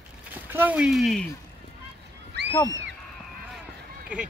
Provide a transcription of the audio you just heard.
Chloe! Come. Good.